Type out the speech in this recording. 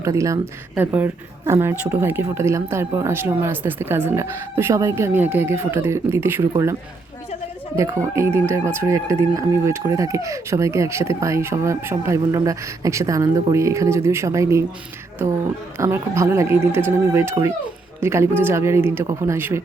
দিলাম, তারপর আমার ছোটো ভাইকে ফোঁটা দিলাম, তারপর আসলো আমার আস্তে আস্তে কাজিনরা। তো সবাইকে আমি একে একে ফোঁটা দিতে শুরু করলাম। দেখো, এই দিনটার বছরে একটা দিন আমি ওয়েট করে থাকি, সবাইকে একসাথে পাই, সব ভাই বোনরা আমরা একসাথে আনন্দ করি। এখানে যদিও সবাই নেই, তো আমার খুব ভালো লাগে এই দিনটার জন্য আমি ওয়েট করি যে কালী পুজো যাবে আর এই দিনটা কখন আসবে।